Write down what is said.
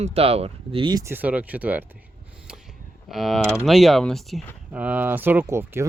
Тавр 244. В наявності сороковки.